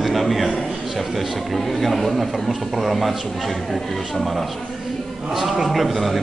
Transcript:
Αδυναμία σε αυτές τις εκλογές για να μπορεί να εφαρμόσει το πρόγραμμά της, όπως έχει πει ο κ. Σαμαράς. Εσείς πώς βλέπετε να